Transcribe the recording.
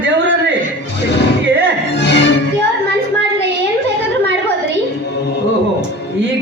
ದೇವ್ರಲ್ಲಿ. ದೇವ್ರ ಮನ್ಸ್ ಮಾಡಿದ್ರೆ ಏನ್ ಬೇಕಾದ್ರೂ ಮಾಡ್ಬೋದ್ರಿ. ಓಹೋ, ಈ.